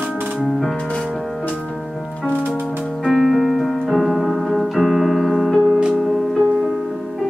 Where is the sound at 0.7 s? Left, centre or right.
Centre.